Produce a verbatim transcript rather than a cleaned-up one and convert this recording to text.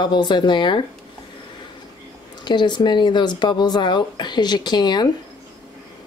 Bubbles in there. Get as many of those bubbles out as you can.